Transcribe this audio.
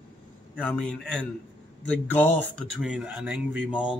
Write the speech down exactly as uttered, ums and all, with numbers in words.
You know what I mean, and the gulf between an Yngwie Malmsteen.